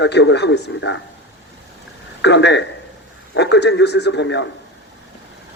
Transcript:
기억을 하고 있습니다. 그런데 엊그제 뉴스에서 보면